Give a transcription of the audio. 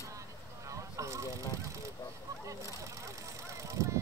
Soon as you get max speed, but.